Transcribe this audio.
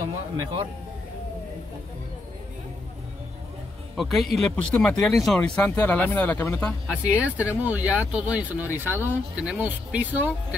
Mejor. Ok, ¿y le pusiste material insonorizante a la lámina de la camioneta? Así es, tenemos ya todo insonorizado, tenemos piso,